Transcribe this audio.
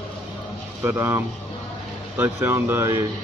But they found a